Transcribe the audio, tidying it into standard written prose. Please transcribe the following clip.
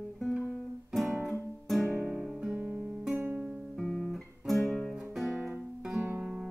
(no speech)